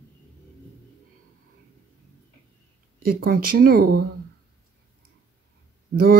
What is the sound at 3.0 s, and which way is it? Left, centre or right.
Speech, right.